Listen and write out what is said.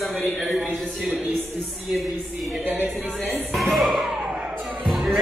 Somebody, everybody's just here to be seen and be seen. If that makes any sense?